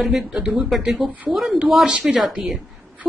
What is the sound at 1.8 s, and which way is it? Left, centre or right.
Speech, centre.